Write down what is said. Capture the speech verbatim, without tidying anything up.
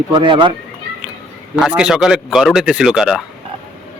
পরে আবার আজকে সকালে ঘর উঠাইতেছিল কারা?